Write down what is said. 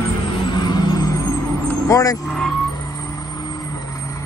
Morning.